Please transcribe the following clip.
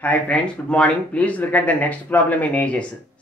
Hi friends, good morning. Please look at the next problem in ages.